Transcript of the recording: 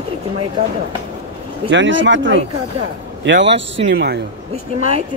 Смотрите мои года. Вы Я не смотрю. Мои года. Я вас снимаю. Вы снимаете.